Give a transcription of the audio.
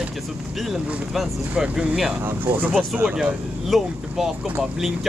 Så bilen drog åt vänster så började jag gunga. Och då bara såg jag långt bakom bara blinka.